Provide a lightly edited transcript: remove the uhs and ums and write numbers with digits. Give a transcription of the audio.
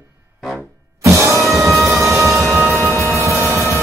(no speech)